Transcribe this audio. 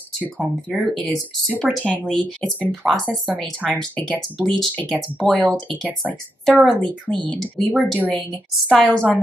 to comb through. It is super tangly. It's been processed so many times. It gets bleached, it gets boiled, it gets like thoroughly cleaned. We were doing styles on